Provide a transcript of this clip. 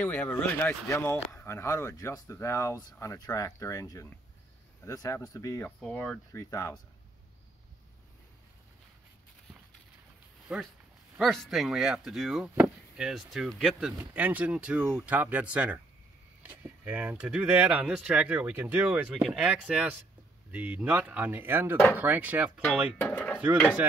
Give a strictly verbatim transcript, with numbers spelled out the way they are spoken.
We have a really nice demo on how to adjust the valves on a tractor engine. Now, this happens to be a Ford three thousand. First, first thing we have to do is to get the engine to top dead center. And to do that on this tractor, what we can do is we can access the nut on the end of the crankshaft pulley through this